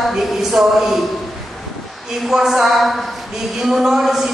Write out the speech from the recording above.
di iso i. I kuasa di ginuno disido.